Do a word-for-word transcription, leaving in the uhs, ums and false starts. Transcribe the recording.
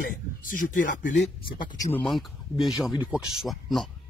Si je t'ai rappelé, c'est pas que tu me manques ou bien j'ai envie de quoi que ce soit. Non.